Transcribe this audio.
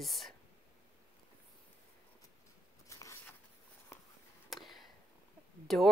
Door.